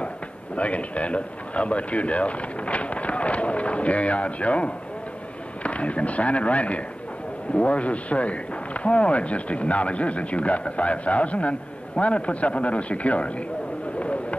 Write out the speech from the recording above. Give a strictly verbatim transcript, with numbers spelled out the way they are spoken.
I can stand it. How about you, Del? Here you are, Joe. You can sign it right here. What does it say? Oh, it just acknowledges that you got the five thousand and, well, it puts up a little security.